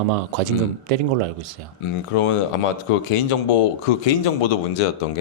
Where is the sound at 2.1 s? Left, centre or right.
Left.